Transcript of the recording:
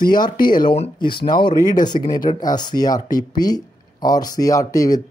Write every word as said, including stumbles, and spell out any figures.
C R T alone is now redesignated as C R T P or C R T with